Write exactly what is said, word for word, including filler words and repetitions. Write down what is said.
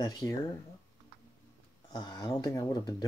That here, uh, I don't think I would have been